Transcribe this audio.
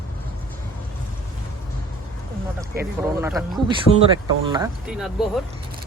এরপর ওড়নাটা খুবই সুন্দর একটা ওড়না, 3 হাত বহর।